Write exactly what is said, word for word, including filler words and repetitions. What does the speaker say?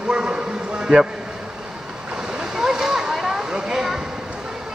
Yep. You're okay?